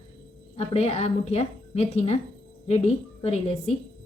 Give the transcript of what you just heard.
આપણે આ મુઠિયા મેથીના રેડી કરી લેશી.